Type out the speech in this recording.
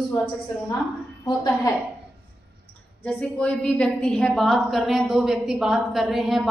पुरुषवाचक सर्वनाम होता है। जैसे कोई भी व्यक्ति है, बात कर रहे हैं, दो व्यक्ति बात कर रहे हैं।